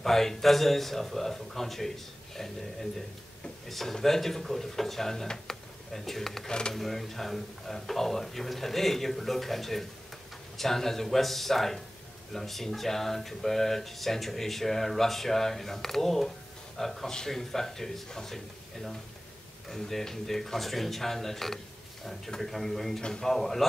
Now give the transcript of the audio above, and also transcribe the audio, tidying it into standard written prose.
By dozens of countries, and it's very difficult for China to become a maritime power. Even today, if you look at China's west side, Xinjiang, Tibet, Central Asia, Russia, all constrained factors, and they constrain China to become maritime power. A lot.